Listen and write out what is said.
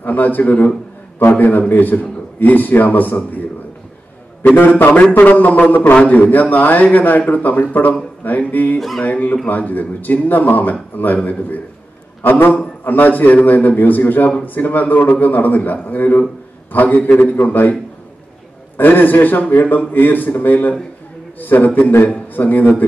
അണ്ണാച്ചിയുടെ ഒരു പാട്ട് ഞാൻ അഭിനയിച്ചിട്ടുണ്ട്, ഈ ശ്യാമസന്ധിയിൽ. പിന്നെ ഒരു തമിഴ് പടം നമ്മളൊന്ന് പ്ലാൻ ചെയ്തു. ഞാൻ നായകനായിട്ടൊരു തമിഴ് പടം 99-ൽ പ്ലാൻ ചെയ്തിരുന്നു. ചിന്ന മാമൻ എന്നായിരുന്നു എന്റെ പേര്. അന്നും അണ്ണാച്ചിയായിരുന്നു എന്റെ മ്യൂസിക്. പക്ഷെ ആ സിനിമ എന്തുകൊണ്ടൊക്കെ നടന്നില്ല. അങ്ങനെ ഒരു ഭാഗ്യക്കേട് എനിക്കുണ്ടായി. അതിനുശേഷം വീണ്ടും ഈ സിനിമയിൽ ശരത്തിന്റെ സംഗീതത്തിൽ.